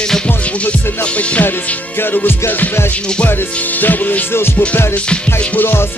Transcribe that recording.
The punch with hooks and uppercutters. Gutter was guts, vaginal butters. Double and zilch with betters. Hype with all.